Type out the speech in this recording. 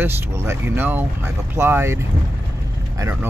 We'll let you know. I've applied. I don't know.